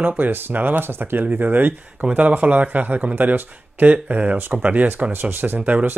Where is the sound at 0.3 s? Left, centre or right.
Right.